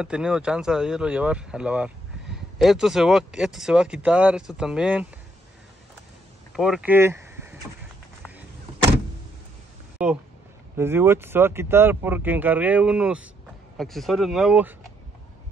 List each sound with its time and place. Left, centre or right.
0.0 s speech: centre
6.5 s vehicle: centre
10.0 s speech: centre